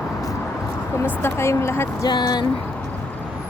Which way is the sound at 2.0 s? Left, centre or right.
Left.